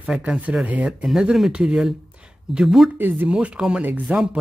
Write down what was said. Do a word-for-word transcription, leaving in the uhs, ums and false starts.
If I consider here another material, the wood is the most common example.